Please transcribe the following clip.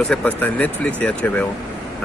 Sepa, está en Netflix y HBO.